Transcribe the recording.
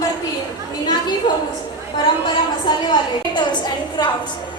Number 3, Minaki Fauz, Parampara Masalewale, and crafts.